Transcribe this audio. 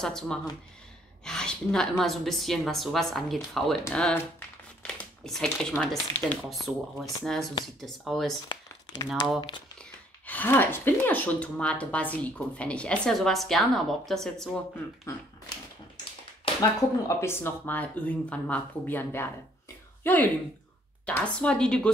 Zu machen. Ja, ich bin da immer so ein bisschen, was sowas angeht, faul, ne? Ich zeig euch mal, das sieht dann auch so aus, ne? So sieht das aus. Genau. Ja, ich bin ja schon Tomate-Basilikum-Fan. Ich esse ja sowas gerne, aber ob das jetzt so... Mal gucken, ob ich es nochmal irgendwann mal probieren werde. Ja, ihr Lieben, das war die Degustation.